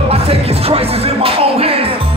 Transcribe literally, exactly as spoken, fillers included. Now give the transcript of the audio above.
I take his crisis in my own hands.